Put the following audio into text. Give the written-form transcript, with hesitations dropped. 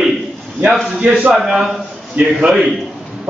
你要直接算呢，也可以。